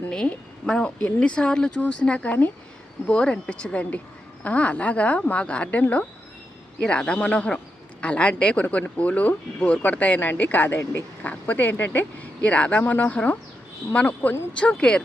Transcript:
మనం ఎన్నిసార్లు చూసినా కానీ బోర్ అనిపించదండి. అలాగా మా గార్డెన్లో ఈ రాధా మనోహరం అలా అంటే కొన్ని కొన్ని పూలు బోర్ కొడతాయనండి, కాదండి. కాకపోతే ఏంటంటే ఈ రాధా మనోహరం మనం కొంచెం కేర్.